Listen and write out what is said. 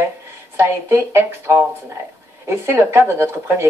Ça a été extraordinaire. Et c'est le cas de notre premier